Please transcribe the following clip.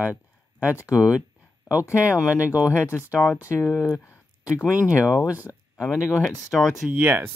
That's good. Okay, I'm gonna go ahead to start to the Green Hills. I'm gonna go ahead and start to yes.